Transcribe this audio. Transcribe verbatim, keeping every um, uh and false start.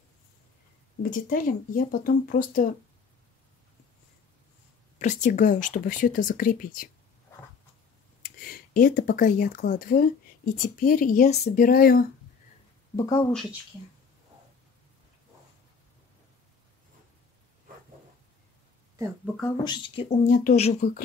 К деталям я потом просто простегаю, чтобы все это закрепить. И это пока я откладываю. И теперь я собираю боковушечки. Так, боковушечки у меня тоже выкроены.